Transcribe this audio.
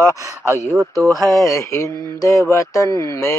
यूँ तो है हिंद वतन में।